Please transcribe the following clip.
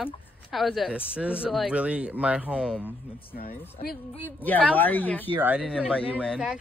How is it? This is really my home. It's nice. We Yeah, why are you here? I didn't invite you in.